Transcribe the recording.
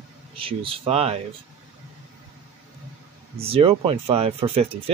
Choose 5, 0.5 for 50-50.